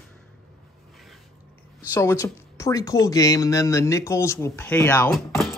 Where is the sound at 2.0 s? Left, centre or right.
Centre.